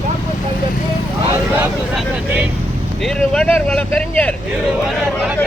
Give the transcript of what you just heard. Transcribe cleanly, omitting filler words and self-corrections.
சங்கத்தின் நிறுவனர் வழக்கறிஞர்.